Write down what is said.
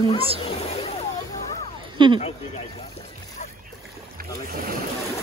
How big I got.